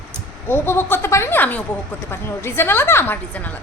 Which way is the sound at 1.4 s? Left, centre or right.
Left.